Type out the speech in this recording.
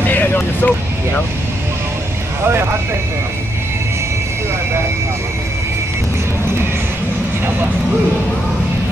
Yeah, on your sofa, you know? Oh yeah, I think that. Be right back. You know what?